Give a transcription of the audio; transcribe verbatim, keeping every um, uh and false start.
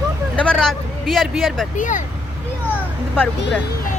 இந்த பாரு, pier pier பார். இந்த பாரு குதிரை.